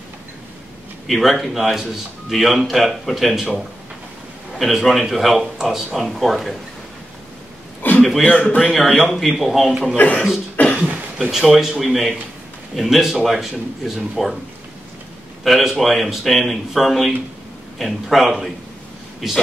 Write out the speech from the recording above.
He recognizes the untapped potential and is running to help us uncork it. If we are to bring our young people home from the West, the choice we make in this election is important. That is why I am standing firmly and proudly beside.